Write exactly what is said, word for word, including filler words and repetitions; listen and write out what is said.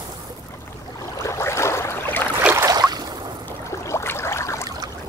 (no speech)